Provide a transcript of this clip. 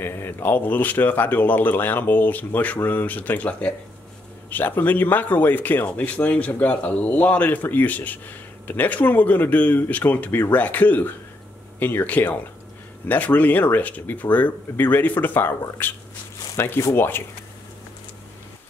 And all the little stuff. I do a lot of little animals and mushrooms and things like that. Zap them in your microwave kiln. These things have got a lot of different uses. The next one we're going to do is going to be raku in your kiln. And that's really interesting. Be ready for the fireworks. Thank you for watching.